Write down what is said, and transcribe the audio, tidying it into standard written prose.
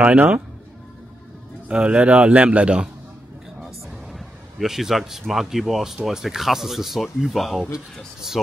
China. Leather, Lamb Leather. Krass. Yoshi sagt, Marc Gebauer Store ist der krasseste Store überhaupt. So.